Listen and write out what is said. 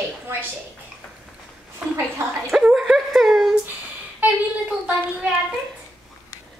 More shake. Oh my god. Worms. Are we little bunny rabbit?